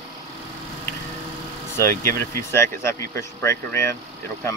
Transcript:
So give it a few seconds after you push the breaker in, it'll come